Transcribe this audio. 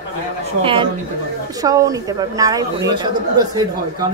হ্যাঁ, সহ নিতে পারবেন, 2.5 ভরি। এগুলোর সাথে পুরো সেট হয়, কারণ।